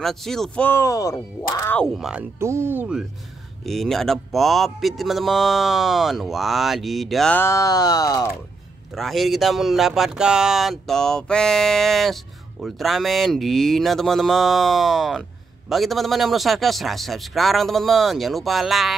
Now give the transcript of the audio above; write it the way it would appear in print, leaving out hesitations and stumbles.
Silver. Wow, mantul. Ini ada Popit teman-teman. Wadidaw. Terakhir kita mendapatkan topeng Ultraman Dyna teman-teman. Bagi teman-teman yang belum subscribe, subscribe sekarang teman-teman. Jangan lupa like.